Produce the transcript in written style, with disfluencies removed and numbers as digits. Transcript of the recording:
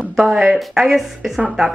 But I guess it's not that